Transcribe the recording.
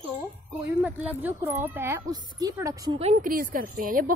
तो कोई भी मतलब जो क्रॉप है उसकी प्रोडक्शन को इंक्रीज करते हैं। ये।